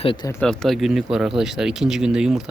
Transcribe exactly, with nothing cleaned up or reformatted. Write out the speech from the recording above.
Evet, her tarafta günlük var arkadaşlar. İkinci günde yumurta.